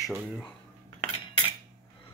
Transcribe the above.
Show you.